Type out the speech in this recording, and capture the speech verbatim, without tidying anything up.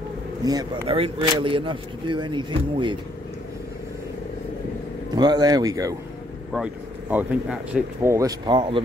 Yeah, but there ain't really enough to do anything with. But there we go. Right, I think that's it for this part of the